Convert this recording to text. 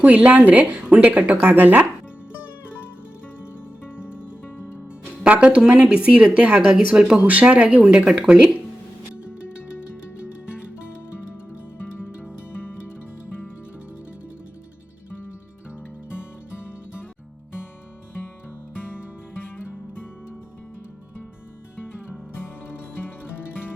ಇಲ್ಲ ಅಂದರೆ ಉಂಡೆ ಕಟ್ಟೋಕ್ಕಾಗಲ್ಲ. ಪಾಕ ತುಂಬಾ ಬಿಸಿ ಇರುತ್ತೆ, ಹಾಗಾಗಿ ಸ್ವಲ್ಪ ಹುಷಾರಾಗಿ ಉಂಡೆ ಕಟ್ಕೊಳ್ಳಿ.